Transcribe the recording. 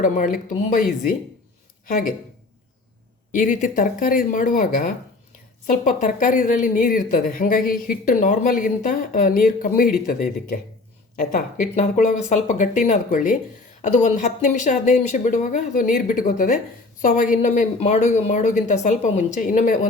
ಮಾಡಲಿಕ್ಕೆ ತುಂಬ ಈಸಿ. ಹಾಗೆ ಈ ರೀತಿ ತರಕಾರಿ ಮಾಡುವಾಗ ಸ್ವಲ್ಪ ತರಕಾರಿ ಇದರಲ್ಲಿ ನೀರಿರ್ತದೆ, ಹಾಗಾಗಿ ಹಿಟ್ಟು ನಾರ್ಮಲ್ಗಿಂತ ನೀರು ಕಮ್ಮಿ ಹಿಡಿತದೆ ಇದಕ್ಕೆ, ಆಯಿತಾ? ಹಿಟ್ಟು ನಾದ್ಕೊಳ್ಳುವಾಗ ಸ್ವಲ್ಪ ಗಟ್ಟಿ ನಾದ್ಕೊಳ್ಳಿ. ಅದು ಒಂದು 10 ನಿಮಿಷ 15 ನಿಮಿಷ ಬಿಡುವಾಗ ಅದು ನೀರು ಬಿಟ್ಕೋತದೆ. ಸೊ ಅವಾಗ ಇನ್ನೊಮ್ಮೆ ಮಾಡೋಕ್ಕಿಂತ ಸ್ವಲ್ಪ ಮುಂಚೆ ಇನ್ನೊಮ್ಮೆ.